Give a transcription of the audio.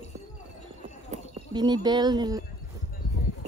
Binibel.